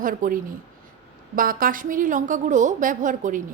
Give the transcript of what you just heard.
করিনি বা কাশ্মীরি লঙ্কা গুঁড়ো ব্যবহার করিনি।